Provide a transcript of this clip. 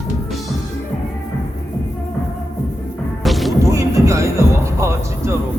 보통 힘든 게 아니네. 와, 진짜로.